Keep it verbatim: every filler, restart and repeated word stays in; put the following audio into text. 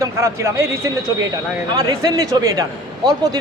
একদম খারাপ ছিলাম। এই রিসেন্টলি ছবি এটা, আমার রিসেন্টলি ছবি এটা, অল্প দিন।